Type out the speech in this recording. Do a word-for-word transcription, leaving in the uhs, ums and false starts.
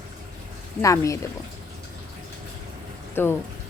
নামিয়ে দেব। তো।